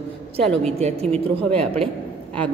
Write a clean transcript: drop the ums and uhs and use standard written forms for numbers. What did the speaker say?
ચાલો વિદ્યાર્થી મિત્રો, હવે આપણે આગળ.